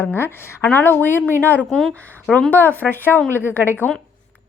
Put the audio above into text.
அதனால் உயிர் மீனாக இருக்கும், ரொம்ப ஃப்ரெஷ்ஷாக உங்களுக்கு கிடைக்கும்.